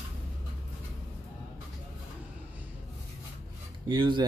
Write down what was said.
Use.